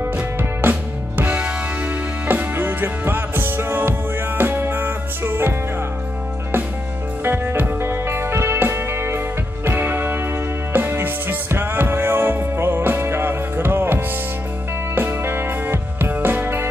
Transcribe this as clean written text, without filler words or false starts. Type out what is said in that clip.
Ludzie patrzą jak na czubka i ściskają w portkach grosz.